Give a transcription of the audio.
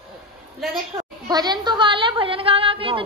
ले देखो। भजन तो गा ले, भजन गा गा के तो।